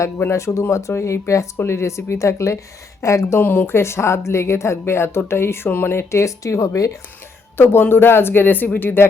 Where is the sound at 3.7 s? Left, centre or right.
Left.